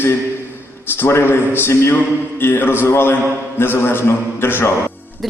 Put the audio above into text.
Створили сім'ю і розвивали незалежну державу.